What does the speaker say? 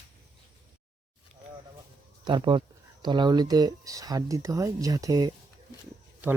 তারপর তলাগুলিতে সার দিতে হয় যাতে তলা।